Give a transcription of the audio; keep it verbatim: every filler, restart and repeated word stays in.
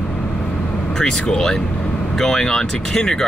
Preschool and going on to kindergarten.